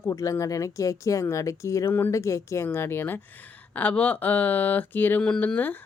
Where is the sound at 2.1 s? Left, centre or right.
Left.